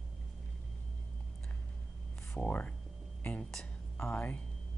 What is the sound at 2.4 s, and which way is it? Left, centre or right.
Speech, left.